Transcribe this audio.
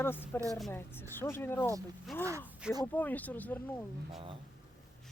Зараз перевернеться. Що ж він робить? О, його повністю розвернуло.